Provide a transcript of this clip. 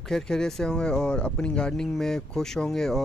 खैर खैरियत से होंगे और अपनी गार्डनिंग में खुश होंगे।